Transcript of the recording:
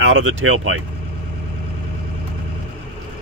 Out of the tailpipe.